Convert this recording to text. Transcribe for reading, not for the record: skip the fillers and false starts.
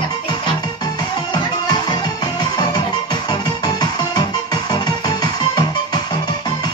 Ayoko na, vlog na lang.